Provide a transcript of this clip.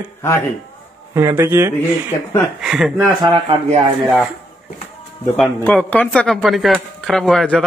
हाँ। देखिए। देखिए कितना सारा कट गया है मेरा दुकान में। कौन सा कंपनी का खराब हुआ है ज्यादा?